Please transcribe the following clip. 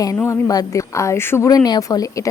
কেন আমি বাদ দেব? আর সুবুরে নেওয়া ফলে এটা।